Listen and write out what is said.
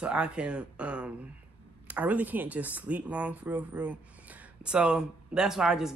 So I can, I really can't just sleep long for real, for real. So that's why I just